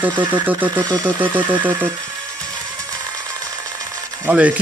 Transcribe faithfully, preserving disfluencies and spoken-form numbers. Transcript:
Olha aí que